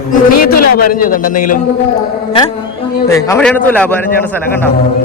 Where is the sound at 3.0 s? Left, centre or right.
Centre.